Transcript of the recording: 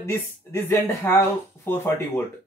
This end have 440 volt.